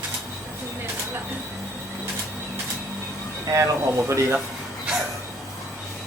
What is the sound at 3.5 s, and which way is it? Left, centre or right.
Speech, right.